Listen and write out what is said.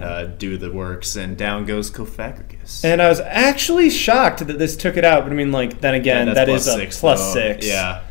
do the works, and down goes Cofagrigus. And I was actually shocked that this took it out, but I mean, like, then again, that is a +6. Yeah.